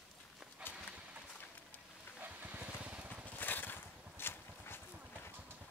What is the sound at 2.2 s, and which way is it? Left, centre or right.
Vehicle, right.